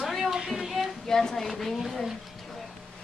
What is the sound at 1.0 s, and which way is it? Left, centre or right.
A woman's voice, centre.